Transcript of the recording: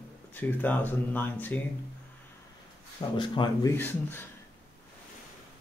2019. That was quite recent.